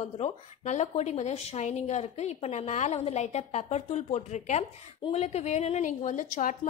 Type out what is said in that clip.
வந்துடும். நல்லா கோட்டிங் பார்த்தீங்கன்னா ஷைனிங்காக இருக்குது. இப்போ நான் மேலே வந்து லைட்டாக பெப்பர் தூள் போட்டிருக்கேன். உங்களுக்கு வேணும்னு நீங்கள் வந்து சாட்.